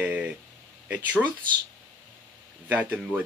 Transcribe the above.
truths that were